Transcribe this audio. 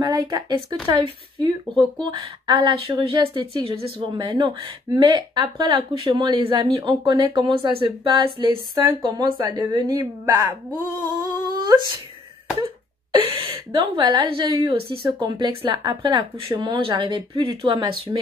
Malaika, est-ce que tu as eu recours à la chirurgie esthétique? Je dis souvent, mais non. Mais après l'accouchement, les amis, on connaît comment ça se passe. Les seins commencent à devenir babouches. Donc voilà, j'ai eu aussi ce complexe-là. Après l'accouchement, j'arrivais plus du tout à m'assumer.